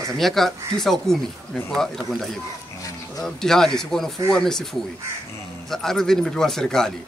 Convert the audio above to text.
Sasa miaka 9 au 10 imekuwa itakwenda hivyo. Sasa mtihani sikuwa nafua mimi sifui. Sasa ardhi nimepewa na serikali.